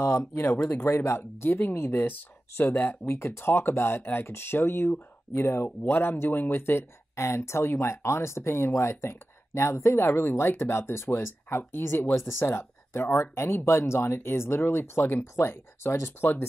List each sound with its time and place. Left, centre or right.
0.0 s speech: left
3.1 s speech: left
5.9 s speech: left